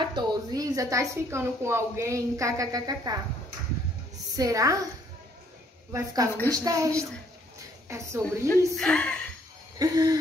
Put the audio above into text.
14. Isa, tá ficando com alguém? KKKKK. Será? Vai ficar no mistério. É sobre isso.